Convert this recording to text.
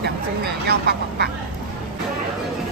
2斤呢，要888。